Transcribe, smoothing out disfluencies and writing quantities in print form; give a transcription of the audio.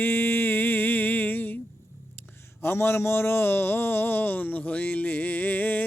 আমার মরণ হইলে।